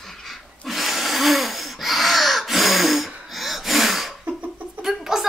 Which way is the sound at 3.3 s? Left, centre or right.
Centre.